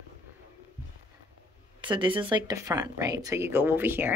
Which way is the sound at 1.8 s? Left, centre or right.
Centre.